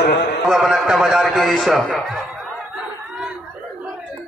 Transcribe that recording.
बनकटा बाजार के इस।